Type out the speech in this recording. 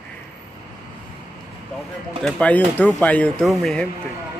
Esto es para YouTube, mi gente.